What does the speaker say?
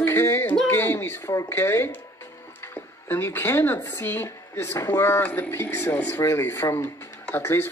Okay, and game is 4K, and you cannot see the squares, the pixels really, from at least.